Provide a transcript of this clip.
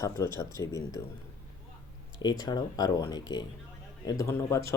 ছাত্রছাত্রীবৃন্দ, এছাড়াও আরও অনেকে। ধন্যবাদ।